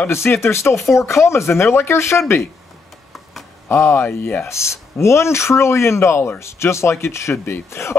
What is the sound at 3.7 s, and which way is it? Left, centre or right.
Speech, left.